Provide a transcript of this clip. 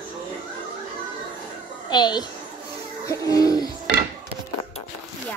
Ei.